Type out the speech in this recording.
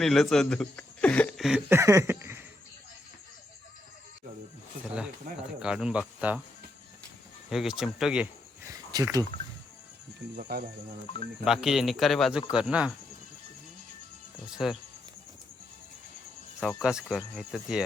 चला, आता काढून बघता. हे घे, चिमटं घे चिटू. बाकीचे निकारे बाजू कर ना तो सर, सावकाश कर. हे तर ते.